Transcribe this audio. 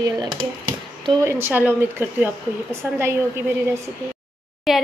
लग गया। तो इंशाल्लाह उम्मीद करती हूँ आपको ये पसंद आई होगी मेरी रेसिपी।